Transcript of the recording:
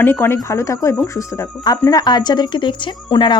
অনেক অনেক ভালো থাকো এবং সুস্থ থাকো। আপনারা আজ যাদেরকে দেখছেন ওনারা।